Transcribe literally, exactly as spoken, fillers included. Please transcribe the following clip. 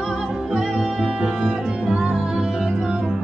Where did I go?